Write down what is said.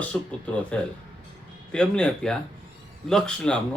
પુત્રો થયેલા. તેમને ત્યાં દક્ષ નામનો.